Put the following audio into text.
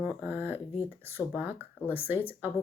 Від собак, лисиць або